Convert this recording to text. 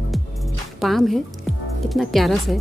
Palm है, कितना प्यारा सा है।